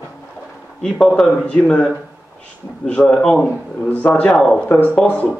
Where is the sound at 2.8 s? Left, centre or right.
Centre.